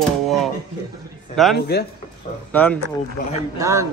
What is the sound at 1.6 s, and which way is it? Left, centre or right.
Speech, left.